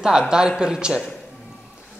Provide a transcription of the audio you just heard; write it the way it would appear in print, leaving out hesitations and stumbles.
Dare per ricevere.